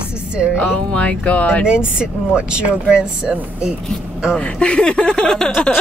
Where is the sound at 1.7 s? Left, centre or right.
Right.